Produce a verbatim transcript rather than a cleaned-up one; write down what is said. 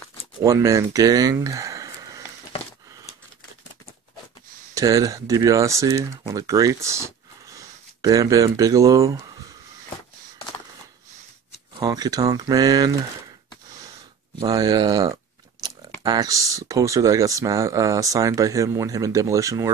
One Man Gang. Ted DiBiase, one of the greats. Bam Bam Bigelow. Honky Tonk Man. My uh, Axe poster that I got sma- uh, signed by him when him and Demolition were.